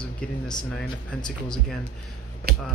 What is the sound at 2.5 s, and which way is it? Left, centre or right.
Music, right.